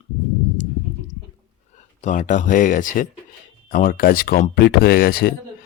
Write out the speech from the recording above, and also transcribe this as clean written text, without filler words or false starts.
তো আটা হয়ে গেছে, আমার কাজ কমপ্লিট হয়ে গেছে।